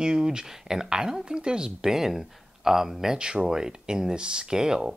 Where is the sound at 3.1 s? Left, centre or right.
Centre.